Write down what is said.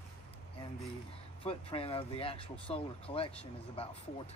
And the footprint of the actual solar collection is about 4